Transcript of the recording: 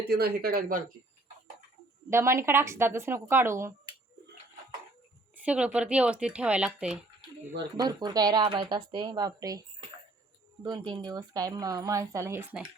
ते नाही, हे काढायची बारकी. दमानी काढ अक्षता, तसं नको काढू. सगळं परत व्यवस्थित ठेवायला लागतंय. ही बारकी. भरपूर काय राबायचं असते, बापरे. 2-3 दिवस काय माणसाला हेच नाही.